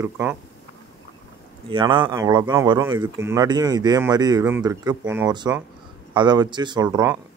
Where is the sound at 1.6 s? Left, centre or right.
Centre.